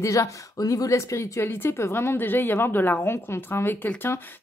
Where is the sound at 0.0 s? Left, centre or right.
Left.